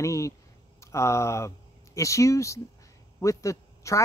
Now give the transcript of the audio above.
Any issues with the